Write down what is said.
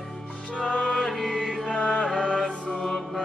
Szczeli.